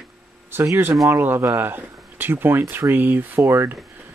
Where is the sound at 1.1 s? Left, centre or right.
Right.